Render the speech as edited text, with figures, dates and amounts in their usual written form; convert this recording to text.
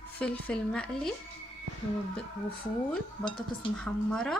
فلفل مقلي وفول، بطاطس محمرة.